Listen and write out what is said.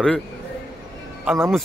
Anamız.